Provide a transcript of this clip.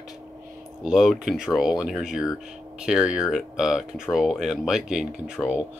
Load control, and here's your carrier control and mic gain control.